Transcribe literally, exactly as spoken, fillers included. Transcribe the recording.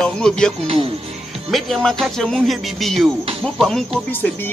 No obi aku no o. Me deɛ maka kyerɛ mo, nhwɛ biribi yie o. Mopa mo nkɔ bisa bi.